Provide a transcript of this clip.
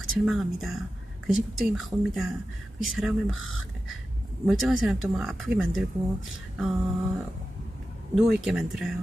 절망합니다. 근심 걱정이 막 옵니다. 그 사람을 막 멀쩡한 사람도 막 아프게 만들고 누워있게 만들어요.